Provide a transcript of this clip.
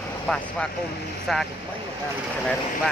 បាទស្វាគមន៍សាជាថ្មីមកកាន់ Channel របស់បាទ។